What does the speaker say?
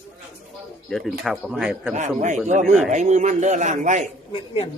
เดี๋ยวดึงภาพเข้ามาให้ท่านผู้ชม ล่างไว้ ได้เบิ่ง ตัวมือ กันได้ ไว้มือมันเด้อล่างไว้